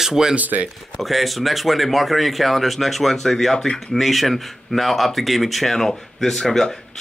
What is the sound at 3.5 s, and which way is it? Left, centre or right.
Speech, centre.